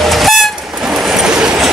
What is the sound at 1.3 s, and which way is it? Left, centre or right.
Train, centre.